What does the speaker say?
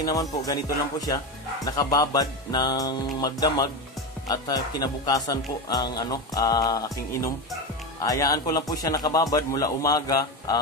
Naman po, ganito lang po siya, nakababad ng magdamag at kinabukasan po ang aking inom. Hayaan ko lang po siya nakababad mula umaga.